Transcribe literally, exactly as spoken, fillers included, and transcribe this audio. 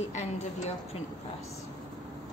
The end of your print press.